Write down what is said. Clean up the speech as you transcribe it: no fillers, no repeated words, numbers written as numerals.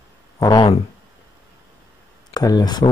Run. Kalthum.